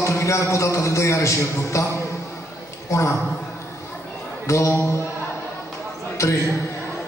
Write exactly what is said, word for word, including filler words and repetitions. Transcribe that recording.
Milioane, pe data de doi are și el nunta. Una, două, trei.